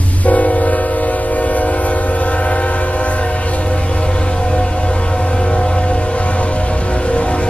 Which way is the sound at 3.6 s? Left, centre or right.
Left.